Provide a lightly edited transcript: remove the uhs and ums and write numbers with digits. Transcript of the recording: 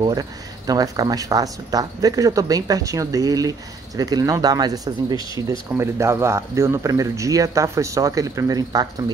Então vai ficar mais fácil, tá? Vê que eu já tô bem pertinho dele. Você vê que ele não dá mais essas investidas como ele deu no primeiro dia, tá? Foi só aquele primeiro impacto mesmo.